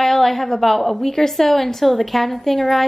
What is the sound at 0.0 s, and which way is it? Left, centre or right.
A woman's voice, centre.